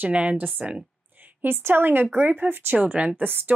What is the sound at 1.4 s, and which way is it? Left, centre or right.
A woman's voice, right.